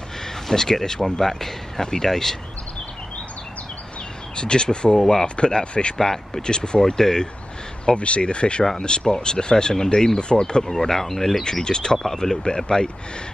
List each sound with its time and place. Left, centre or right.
0.5 s speech: centre
4.4 s speech: left
5.2 s speech: left
5.9 s speech: centre
6.4 s speech: left
7.8 s speech: left
10.6 s speech: centre
11.6 s speech: left